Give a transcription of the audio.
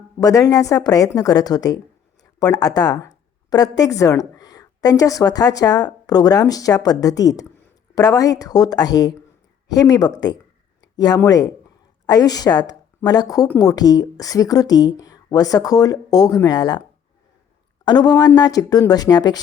बदलण्याचा प्रयत्न करत होते, पण आता प्रत्येकजण त्यांच्या स्वतःच्या प्रोग्राम्सच्या पद्धतीत प्रवाहित होत आहे हे मी बघते. ह्यामुळे आयुष्यात मला खूप मोठी स्वीकृती व सखोल ओघ मिळाला. अनुभवांना चिकटून बसण्यापेक्षा.